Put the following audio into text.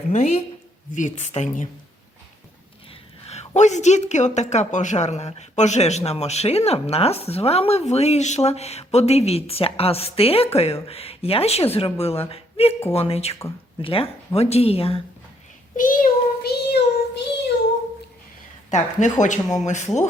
Певної відстані. Ось, дітки, отака пожежна машина в нас з вами вийшла. Подивіться, а стекою я ще зробила віконечко для водія. Віу, віу, віу. Так, не хочемо ми слухати.